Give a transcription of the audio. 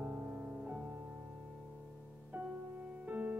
(no speech)